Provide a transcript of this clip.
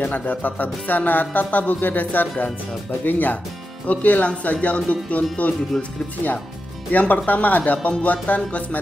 Ada tata busana, tata boga dasar, dan sebagainya. Oke, langsung saja untuk contoh judul skripsinya. Yang pertama ada pembuatan kosmetik.